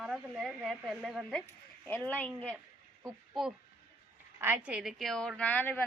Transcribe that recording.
மரத்தில் வேப்ப இலை வந்து எல்லாம் இங்கே உப்பு ஆயிடுச்சு. இதுக்கு ஒரு நாள்.